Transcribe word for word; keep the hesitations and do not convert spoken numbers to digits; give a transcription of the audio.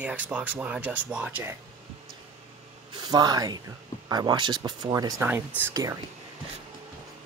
The Xbox One, I just watch it. Fine. I watched this before and it's not even scary.